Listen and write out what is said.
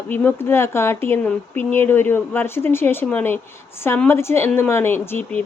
വിമുഖത കാട്ടിയെന്നും പിന്നീട് ഒരു വർഷത്തിനു ശേഷമാണ് സമ്മതിച്ചത് എന്നുമാണ് GP.